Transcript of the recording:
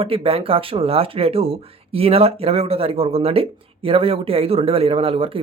Bank auction last date ఈ నెల 21వ తారీఖు వరకు ఉందండి. 21/5/2024 వరకు.